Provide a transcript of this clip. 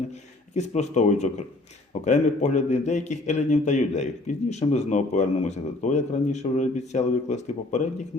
Які спростовують окремі погляди деяких еллінів та юдеїв. Пізніше ми знову повернемося до того, як раніше вже обіцяли викласти в попередніх.